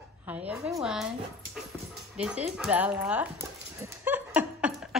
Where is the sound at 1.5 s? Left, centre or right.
Centre.